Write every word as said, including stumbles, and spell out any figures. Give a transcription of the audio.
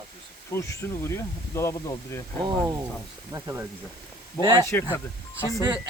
Turşusunu vuruyor, dolaba dolduruyor. Oo, ne kadar güzel. Ve- Bu Ayşe kadı. Şimdi.